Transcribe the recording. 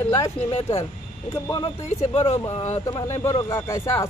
Life ni matter. Hingke bono twi se borok, tamo hinai borok kaisa.